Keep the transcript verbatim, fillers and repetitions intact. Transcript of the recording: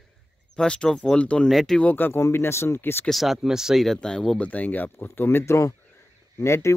First of all तो Nativo का combination किसके साथ में सही रहता है वो बताएंगे आपको। तो मित्रों, नेटिवो।